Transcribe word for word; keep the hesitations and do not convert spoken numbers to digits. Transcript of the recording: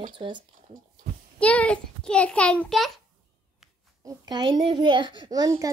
Zuerst. Geschenke? Keine mehr. Man kann.